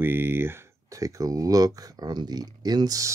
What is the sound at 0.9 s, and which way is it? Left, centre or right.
Speech, right.